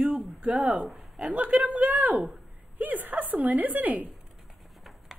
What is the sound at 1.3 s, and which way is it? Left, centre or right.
A woman's voice, right.